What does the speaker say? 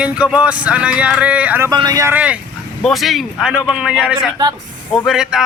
Tingin ko, boss, ang nangyari, ano bang nangyari? Bossing, ano bang nangyari sa Overheat. Overheat?